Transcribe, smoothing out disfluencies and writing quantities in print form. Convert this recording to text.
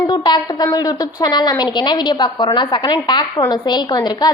To tractor Tamil YouTube channel. நம்ம இன்னைக்கு என்ன வீடியோ பார்க்க போறோம்னா, second hand tractor ஒன்று சேல்க்கு வந்திருக்கு.